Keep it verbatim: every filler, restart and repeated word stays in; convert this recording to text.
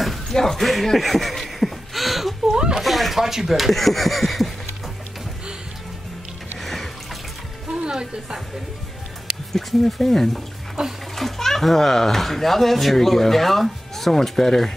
Yeah, Brittany. What? I thought I taught you better. I don't know what just happened. Fixing the fan. Ah, See, now that you blow it down, so much better.